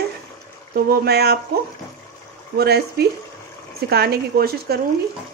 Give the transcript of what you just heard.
तो वो मैं आपको वो रेसिपी सिखाने की कोशिश करूँगी।